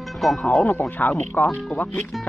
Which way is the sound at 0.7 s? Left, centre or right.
Left.